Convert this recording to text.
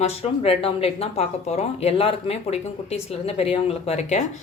Mushroom bread omelette தான் பார்க்க போகிறோம். எல்லாருக்குமே பிடிக்கும், குட்டீஸ்லேருந்து பெரியவங்களுக்கு வரைக்கும்.